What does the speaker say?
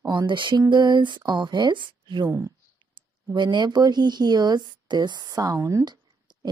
on the shingles of his room. Whenever he hears this sound,